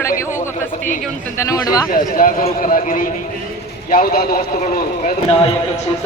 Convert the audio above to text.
ಒಳಗೆ ಹೋಗುವ ಫಸ್ಟ್ ಹೇಗೆ ಉಂಟು ಅಂತ ನೋಡುವ. ಜಾಗರೂಕರಾಗಿರಿ. ಯಾವುದಾದ್ರು ವಸ್ತುಗಳು ವಿನಾಯಕ ಕ್ಷೇತ್ರ.